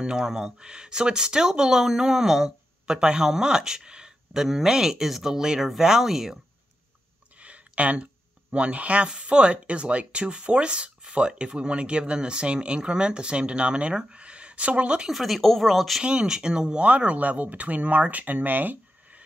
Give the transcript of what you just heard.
Normal. So it's still below normal, but by how much? The May is the later value. And 1/2 foot is like 2/4 foot if we want to give them the same increment, the same denominator. So we're looking for the overall change in the water level between March and May.